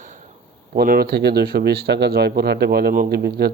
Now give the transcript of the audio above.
15 থেকে 220 টাকা। জয়পুরহাটে ব্রয়লার মুরগি বিক্রি হচ্ছে।